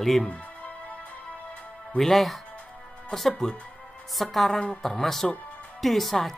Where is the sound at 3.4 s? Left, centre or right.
Centre.